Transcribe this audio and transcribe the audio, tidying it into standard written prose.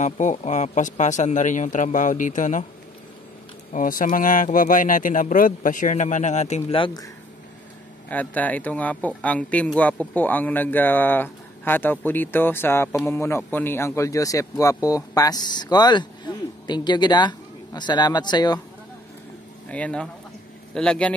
Po, paspasan na rin yung trabaho dito, no? O, sa mga kababayan natin abroad, pa-share naman ang ating vlog. At ito nga po, ang Team Guapo po ang naghataw po dito sa pamumuno po ni Uncle Joseph Guapo Paz. Call! Thank you, gid ah. Salamat sa iyo. Ayan, oh. Lalagyan.